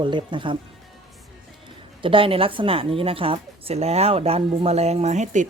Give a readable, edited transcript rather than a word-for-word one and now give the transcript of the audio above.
เล็บนะครับ จะได้ในลักษณะนี้นะครับ เสร็จแล้วดันบูมแมลงมาให้ติด